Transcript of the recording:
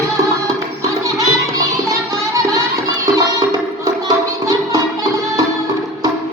आणि हरणीला कारभारणीला.